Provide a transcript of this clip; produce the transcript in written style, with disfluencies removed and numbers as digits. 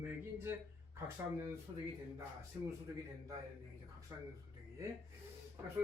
금액이 이제 각서압는 소득이 된다, 세무소득이 된다 이런 얘기죠. 각서압는 소득이.